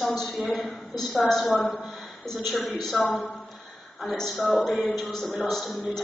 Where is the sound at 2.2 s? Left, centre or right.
Centre.